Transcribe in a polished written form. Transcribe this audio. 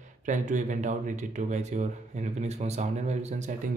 Friends, do you have any doubt related to guys your Infinix phone sound and vibration setting?